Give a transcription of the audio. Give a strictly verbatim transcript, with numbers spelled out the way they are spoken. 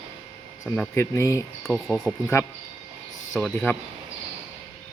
สำหรับคลิปนี้ก็ขอขอบคุณครับ สวัสดีครับ